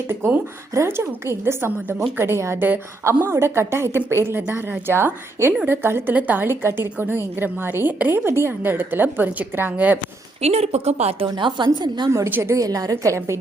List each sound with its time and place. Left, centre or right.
0.1 s a woman's voice: right
11.3 s a woman's voice: right
12.4 s a woman's voice: right